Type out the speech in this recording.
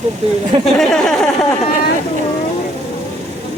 ทุกปีเลย